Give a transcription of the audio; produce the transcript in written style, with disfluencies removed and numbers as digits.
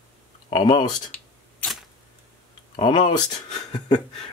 Almost. Almost.